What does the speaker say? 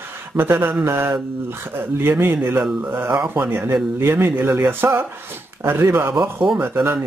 مثلا اليمين إلى، عفوا، يعني اليمين إلى اليسار، arriba abajo مثلا.